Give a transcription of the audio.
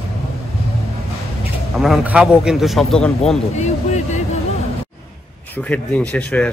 আমরা এখন খাবো, কিন্তু সব দোকান বন্ধ। সুখের দিন শেষ হয়ে।